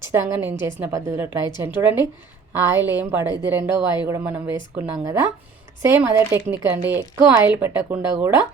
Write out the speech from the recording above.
ఖచ్చితంగా నేను చేసిన పద్ధతిలో ట్రై చేయండి. చూడండి, ఆయిల్ ఏం ఇది రెండో వాయి కూడా మనం వేసుకున్నాం కదా, సేమ్ అదే టెక్నిక్ అండి. ఎక్కువ ఆయిల్ పెట్టకుండా కూడా.